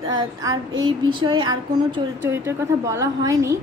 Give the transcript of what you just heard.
আর এই বিষয়ে আর কোনো চরিত্রের কথা বলা হয়নি।